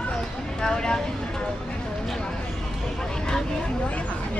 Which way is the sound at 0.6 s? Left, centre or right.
Centre.